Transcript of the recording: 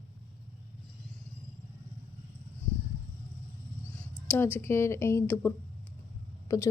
তো আজকের এই দুপুর।